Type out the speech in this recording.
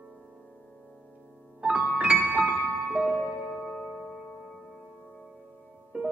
(no speech)